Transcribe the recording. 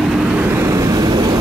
(no speech)